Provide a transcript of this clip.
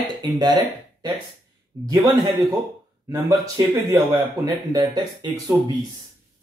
Indirect tax given है, देखो number 6 पे दिया हुआ है आपको net indirect tax 120।